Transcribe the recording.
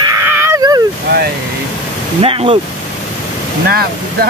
Hai. Nang lo. Nang,